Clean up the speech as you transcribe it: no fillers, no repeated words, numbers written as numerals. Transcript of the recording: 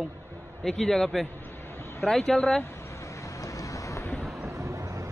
हूँ एक ही जगह पे। ट्राई चल रहा है।